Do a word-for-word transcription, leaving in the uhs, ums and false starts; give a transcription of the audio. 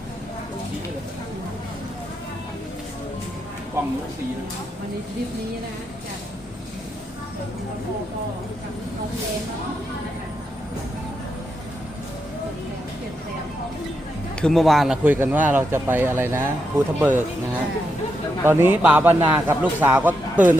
กล่องลูกสีนะ วันนี้คลิปนี้นะจาก ก็กับน้องแดงเนาะนะคะ เจ็ดแสน คือเมื่อวานเราคุยกันว่าเราจะไปอะไรนะภูทับเบิกนะฮะ ตอนนี้บ่าวบรรณากับลูกสาวก็ตื่น